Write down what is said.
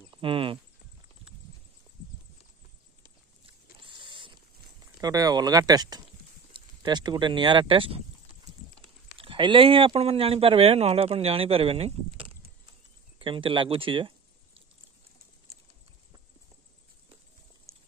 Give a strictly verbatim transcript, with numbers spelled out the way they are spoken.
ହୁଁ, ଗୋଟେ ଅଲଗା ଟେଷ୍ଟ, ଟେଷ୍ଟ ଗୋଟେ ନିଆରା ଟେଷ୍ଟ। ଖାଇଲେ ହିଁ ଆପଣମାନେ ଜାଣିପାରିବେ, ନହେଲେ ଆପଣ ଜାଣିପାରିବେନି କେମିତି ଲାଗୁଛି ଯେ।